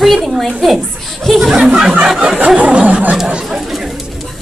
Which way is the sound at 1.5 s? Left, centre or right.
Right.